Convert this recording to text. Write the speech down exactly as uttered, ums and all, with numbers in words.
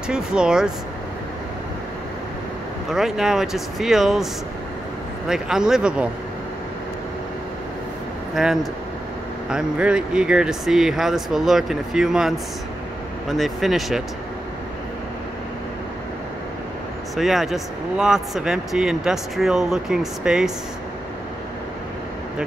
Two floors. But right now it just feels like unlivable. And I'm really eager to see how this will look in a few months when they finish it. So yeah, just lots of empty industrial looking space. They're